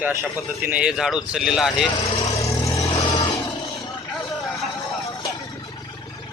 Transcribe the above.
अशा पद्धतीने हे झाड उचललेलं आहे.